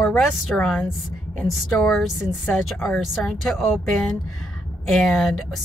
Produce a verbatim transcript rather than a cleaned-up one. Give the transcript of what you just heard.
Restaurants and stores and such are starting to open, and